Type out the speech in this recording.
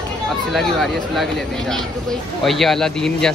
अब सिला की बारी है, सिला के लेते हैं जाके। और ये अलादीन जैसा।